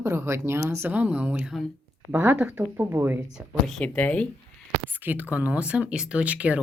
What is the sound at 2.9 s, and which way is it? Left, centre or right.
Speech, right.